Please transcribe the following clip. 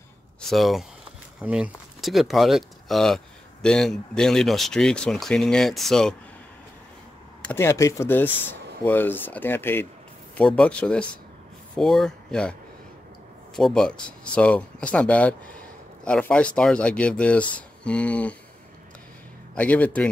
So, I mean, it's a good product. Didn't leave no streaks when cleaning it. So I think I paid for this was, I think I paid $4 for this. Four, yeah, $4. So that's not bad. Out of 5 stars, I give this, I give it 3.